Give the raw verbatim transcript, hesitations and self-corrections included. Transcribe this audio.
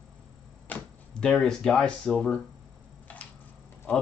Darius Guice silver.